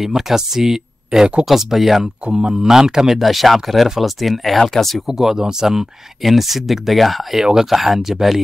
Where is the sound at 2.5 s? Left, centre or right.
Centre.